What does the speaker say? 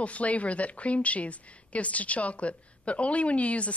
Flavor that cream cheese gives to chocolate, but only when you use a